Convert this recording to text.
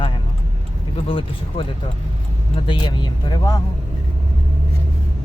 Якби були пішоходи, то надаємо їм перевагу.